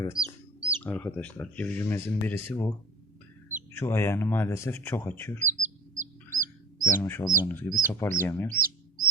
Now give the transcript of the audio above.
Evet arkadaşlar, civcivimizin birisi bu. Şu ayağını maalesef çok açıyor. Görmüş olduğunuz gibi toparlayamıyor.